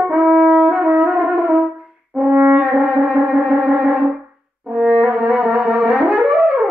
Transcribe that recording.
(no speech)